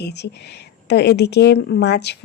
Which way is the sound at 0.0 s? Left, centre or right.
Left.